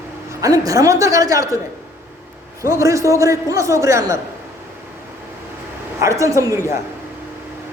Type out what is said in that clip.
आणि धर्मांतर करायची अडचण आहे. स्वगृही स्वगृही पुन्हा स्वगृही आणणार. अडचण समजून घ्या.